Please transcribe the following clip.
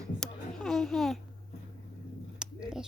He he.